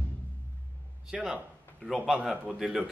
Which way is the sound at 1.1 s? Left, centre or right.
Centre.